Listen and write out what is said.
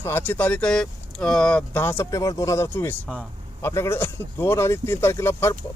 आजची तारीख आहे 10 सप्टेंबर 2024. आपल्याकडे 2 आणि 3 तारखेला फार.